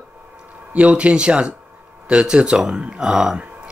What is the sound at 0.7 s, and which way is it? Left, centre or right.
Speech, right.